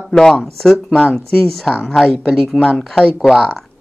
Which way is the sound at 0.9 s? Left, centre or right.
Centre.